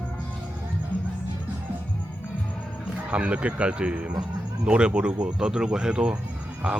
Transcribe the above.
밤 늦게까지 막 노래 부르고 떠들고 해도.